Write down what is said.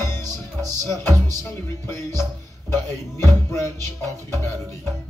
These settlers were suddenly replaced by a new branch of humanity.